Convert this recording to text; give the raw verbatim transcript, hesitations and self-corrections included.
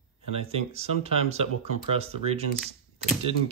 And I think sometimes that will compress the regions that didn't.